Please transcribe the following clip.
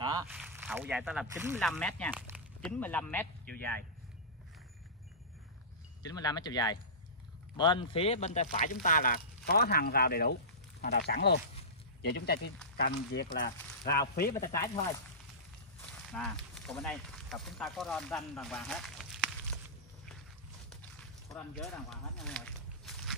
Đó, hậu dài tới là 95 m nha, 95 m chiều dài, 95 m chiều dài. Bên phía bên tay phải chúng ta là có hàng rào đầy đủ, hàng rào sẵn luôn. Vậy chúng ta chỉ cần việc là rào phía bên tay trái thôi. Còn bên đây cặp chúng ta có ron ranh đàng hoàng hết, có ranh giới đàng hoàng hết nha mọi người.